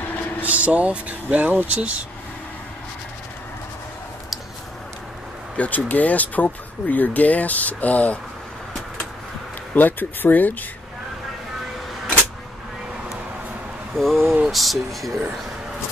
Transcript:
Soft valances. Got your gas electric fridge. Oh, let's see here.